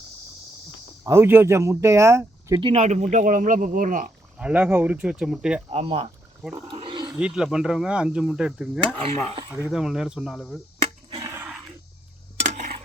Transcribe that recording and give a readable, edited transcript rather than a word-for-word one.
அவிச்சு வச்ச முட்டையை செட்டிநாட்டு முட்டை குழம்புல இப்போ போடுறோம். அழகாக உரிச்சு வச்ச முட்டையை. ஆமாம். வீட்டில் பண்ணுறவங்க 5 முட்டை எடுத்துக்கோங்க. ஆமாம். அதுக்கு தான் இவ்வளோ நேரம் சொன்ன அளவு.